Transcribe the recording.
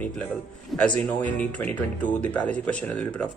NEET level. As you know, in NEET 2022, the biology question is a little bit of